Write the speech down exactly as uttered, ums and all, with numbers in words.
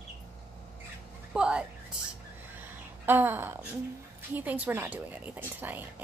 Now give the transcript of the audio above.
But, um, he thinks we're not doing anything tonight.